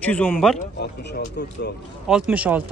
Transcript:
311 66 36. 66.